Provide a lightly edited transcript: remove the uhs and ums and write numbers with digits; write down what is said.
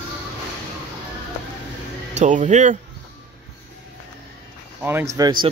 To over here. Awning's very